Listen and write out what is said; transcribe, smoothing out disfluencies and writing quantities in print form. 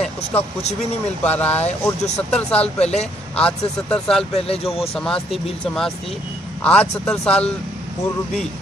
उसका कुछ भी नहीं मिल पा रहा है। और जो 70 साल पहले, आज से 70 साल पहले जो वो समाज थी, भील समाज थी, आज 70 साल पूर्व भी।